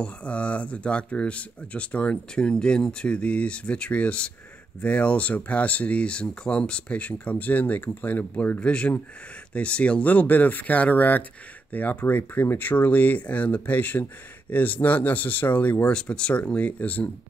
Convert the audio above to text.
The doctors just aren't tuned in to these vitreous veils, opacities, and clumps. Patient comes in, they complain of blurred vision. They see a little bit of cataract. They operate prematurely, and the patient is not necessarily worse, but certainly isn't